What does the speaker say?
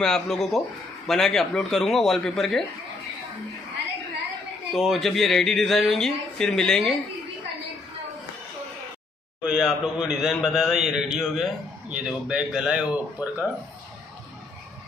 मैं आप लोगों को बना के अपलोड करूँगा वॉलपेपर के। तो जब ये रेडी डिज़ाइन होंगी फिर मिलेंगे। तो ये आप लोगों को डिज़ाइन बताया था, ये रेडी हो गया। ये देखो बैक गला है वो ऊपर का।